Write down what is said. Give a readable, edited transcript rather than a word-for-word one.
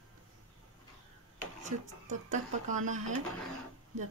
तब तक पकाना है जब।